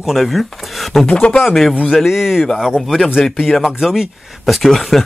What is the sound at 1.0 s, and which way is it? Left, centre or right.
Speech, left.